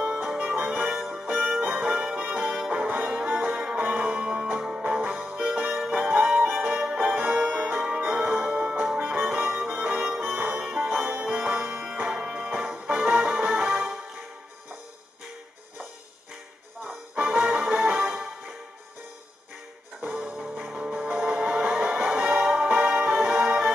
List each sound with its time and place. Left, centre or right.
0.0 s music: centre
16.8 s music: right
20.0 s music: right